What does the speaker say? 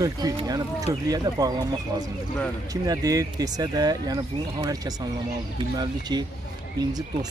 Köklüdür. Yəni bu köklüyə də bağlanmaq lazımdır. Bəli. Kim nə deyir desə də, yəni bunu hər kəs anlamalıdır. Bilməlidir ki, birinci dost.